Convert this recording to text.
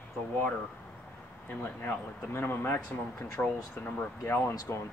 the water inlet and outlet. The minimum maximum controls the number of gallons going